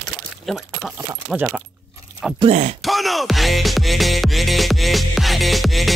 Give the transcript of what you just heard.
やばい、あかん、あかん、マジあかん。あっぶねえ。